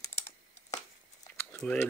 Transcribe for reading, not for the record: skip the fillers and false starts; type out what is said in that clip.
Så.